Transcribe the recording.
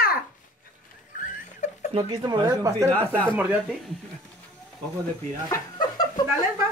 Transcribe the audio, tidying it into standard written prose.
No quisiste morder el pastel, el pastel te mordió a ti. Ojos de pirata. Dale el.